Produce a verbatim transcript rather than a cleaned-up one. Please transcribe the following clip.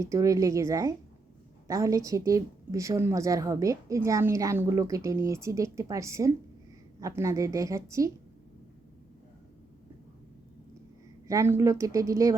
ভিতরে লেগে যায়, তাহলে খেতে ভীষণ মজার হবে। এই যে আমি রানগুলো কেটে নিয়েছি, দেখতে পারছেন, আপনাদের দেখাচ্ছি। রানগুলো কেটে দিলে।